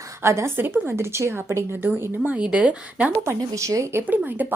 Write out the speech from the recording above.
அதான் சிரிப்பு வந்துருச்சு அப்படின்னதும், என்னம்மா இது, நாம பண்ண விஷயம் எப்படிம்மா இந்த